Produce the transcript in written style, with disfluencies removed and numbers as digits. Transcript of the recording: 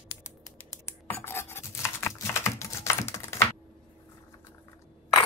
(no speech)